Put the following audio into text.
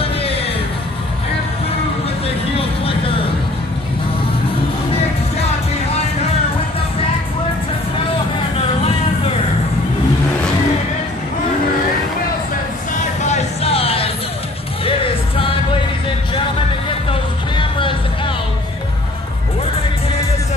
And Boone with the heel clicker. Big shot behind her with the backward to no-hander lander. And it's Carter and Wilson side by side. It is time, ladies and gentlemen, to get those cameras out. We're going to get into some